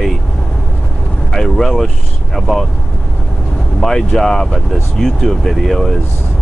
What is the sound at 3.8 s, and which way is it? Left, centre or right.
Speech, centre.